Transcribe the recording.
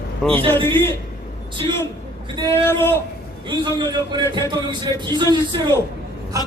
이자들이 지금 그대로 윤석열 정권의 대통령실의 비서실세로.